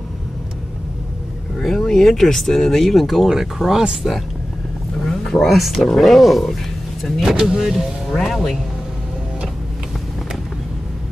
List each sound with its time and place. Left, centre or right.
1.6 s speech: centre
8.1 s speech: centre